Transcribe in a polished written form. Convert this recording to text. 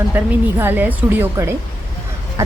नंतर मी निघाले आहे स्टुडिओकडे.